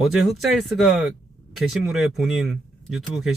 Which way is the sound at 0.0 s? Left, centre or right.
Centre.